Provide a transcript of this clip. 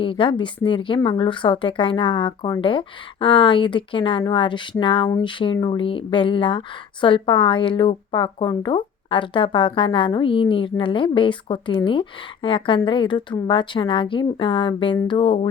ಈಗ ಬಿಸಿನೀರಿಗೆ ಮಂಗಳೂರು ಸೌತೆಕಾಯಿನ ಹಾಕ್ಕೊಂಡೆ. ಇದಕ್ಕೆ ನಾನು ಅರಿಶಿನ, ಹುಣಸೆಹಣ್ಣು ಹುಳಿ, ಬೆಲ್ಲ, ಸ್ವಲ್ಪ ಆಯಿಲು, ಉಪ್ಪು ಹಾಕ್ಕೊಂಡು ಅರ್ಧ ಭಾಗ ನಾನು ಈ ನೀರಿನಲ್ಲೇ ಬೇಯಿಸ್ಕೊತೀನಿ. ಯಾಕಂದರೆ ಇದು ತುಂಬ ಚೆನ್ನಾಗಿ ಬೆಂದು.